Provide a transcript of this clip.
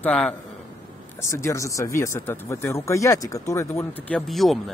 Содержится вес этот в этой рукояти, которая довольно-таки объемная.